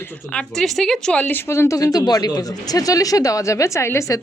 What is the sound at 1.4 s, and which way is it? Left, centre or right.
Speech, left.